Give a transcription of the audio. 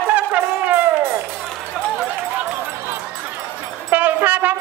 第三通。